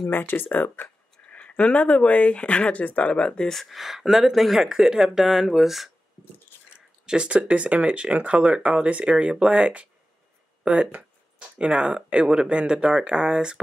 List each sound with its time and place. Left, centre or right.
0.1 s speech: left
1.3 s speech: left
3.7 s speech: centre
7.1 s speech: centre